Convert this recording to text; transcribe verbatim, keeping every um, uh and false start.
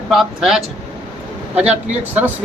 પ્રાપ્ત થયા છે. આજે આટલી એક સરસ.